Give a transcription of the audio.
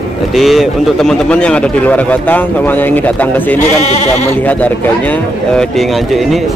Jadi untuk teman-teman yang ada di luar kota, semuanya ingin datang ke sini kan bisa melihat harganya di Nganjuk ini.